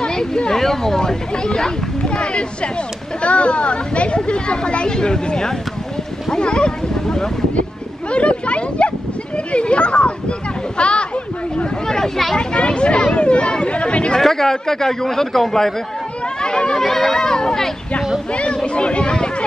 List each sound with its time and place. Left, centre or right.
0.0 s a sound: left
0.5 s a man's voice: centre
0.9 s speech: left
8.1 s a sound: left
12.4 s speech: left
14.2 s a man's voice: centre
16.4 s chatter: left
16.7 s a man's voice: centre
17.2 s speech: left
18.3 s speech: left